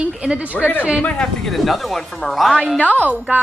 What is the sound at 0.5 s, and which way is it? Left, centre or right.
Speech, left.